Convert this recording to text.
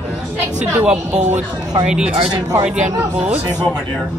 To do a boat party or to party on the boat. Same boat, my dear.